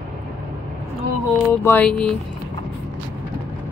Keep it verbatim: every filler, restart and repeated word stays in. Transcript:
ओहो भाई।